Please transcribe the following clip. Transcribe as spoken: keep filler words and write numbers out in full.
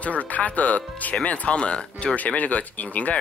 就是它的前面舱门，就是前面这个引擎盖。